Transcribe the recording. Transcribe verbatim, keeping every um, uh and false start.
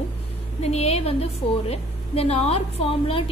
Then A வந்து four. Then arc formula.